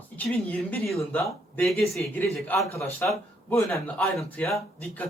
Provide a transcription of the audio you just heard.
2021 yılında DGS'ye girecek arkadaşlar bu önemli ayrıntıya dikkat.